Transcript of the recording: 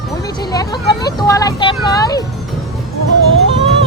อุ้ยมีทีเล็กแล้วก็มีตัวอะไรเต็มเลย โอ้โห